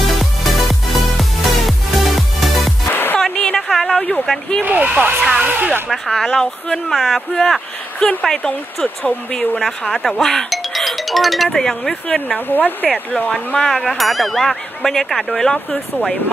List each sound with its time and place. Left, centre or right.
0.0 s music: centre
2.9 s music: left
3.2 s a sound: centre
4.6 s a sound: right
5.9 s speech: centre
12.4 s speech: left
13.3 s speech: centre
13.7 s speech: centre